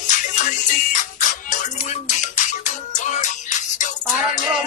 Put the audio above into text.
Parang.